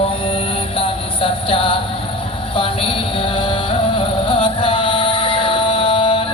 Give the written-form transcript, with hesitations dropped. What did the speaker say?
งตั้งสัจจะ ปณิธาน